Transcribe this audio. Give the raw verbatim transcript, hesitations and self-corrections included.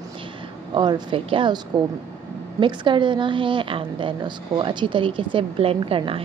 और फिर क्या उसको मिक्स कर देना है एंड then उसको अच्छी तरीके से ब्लेंड करना है।